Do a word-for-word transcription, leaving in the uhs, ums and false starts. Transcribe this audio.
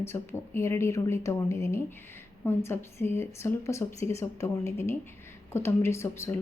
ಸೊಪ್ಪು, ಎರಡು ಈರುಳ್ಳಿ ತೊಗೊಂಡಿದ್ದೀನಿ, ಒಂದು ಸಬ್ಸಿಗೆ ಸ್ವಲ್ಪ ಸಬ್ಸಿಗೆ ಸೊಪ್ಪು ತೊಗೊಂಡಿದ್ದೀನಿ, ಕೊತ್ತಂಬರಿ ಸೊಪ್ಪು ಸ್ವಲ್ಪ.